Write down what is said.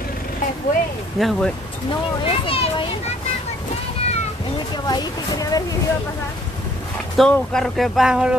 Se fue. Ya fue. No, ese que va ahí. Ese que va ahí, que quería ver si iba a pasar. Todo carro que pasa solo.